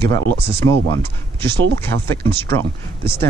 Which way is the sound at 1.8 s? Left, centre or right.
Centre.